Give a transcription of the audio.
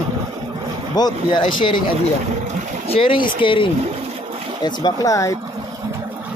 Both, yeah, I sharing idea. Sharing is caring. It's back life.